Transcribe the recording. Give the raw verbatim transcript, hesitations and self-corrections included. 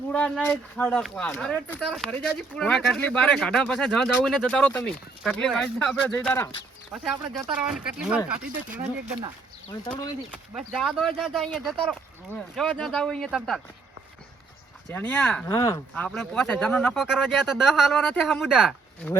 પૂડા નહીં ખડકવાનો. અરે તું તારા ઘરે જાજી પૂરા. હું કેટલી બારે કાઢા પછી જ્યાં જવું ને જતા રહો તમે. કેટલી વાંચ આપણે જઈ તારા. પછી આપણે જતા રહેવાનું. કેટલી વાર કાઢી દે ઝેણાજી એકદમ ના. હવે તવડો અહીંથી. બસ જા દો, જા જા, અહીંયા જતા રહો. જો જ્યાં જાવું અહીંયા તમ તાર. જેણિયા, હા. આપણે પાંચ હજાર નો નફો કરવા ગયા તો દસ હાલવાના છે હમુદા.